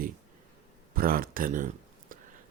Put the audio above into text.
ప్రార్థన.